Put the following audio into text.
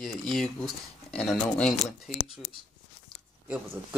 Eagles and the New England Patriots. It was a good.